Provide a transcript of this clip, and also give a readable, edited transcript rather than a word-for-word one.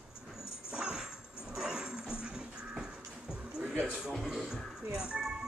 Are you guys filming? Yeah.